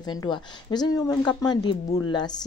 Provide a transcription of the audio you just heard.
23. Mezanmi, ou menm k ap mande boul la.